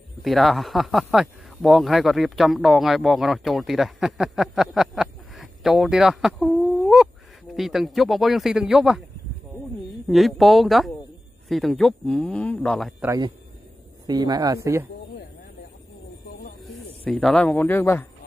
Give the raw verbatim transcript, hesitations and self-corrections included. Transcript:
ទៀតហើយបងហើយគាត់រៀបចំដងហើយបងនោះចូលទៀតហើយចូលទៀតហើយស៊ីទាំងយប់បងប្អូនយើងស៊ីទាំងយប់ហ៎ញីពងតាស៊ីទាំងយប់ដល់ហើយត្រីនេះស៊ីមកអើស៊ីស៊ីដល់ហើយបងប្អូនយើងបាទ។